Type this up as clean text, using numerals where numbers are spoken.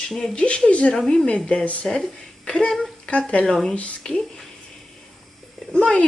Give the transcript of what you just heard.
Dzisiaj zrobimy deser krem kataloński mojej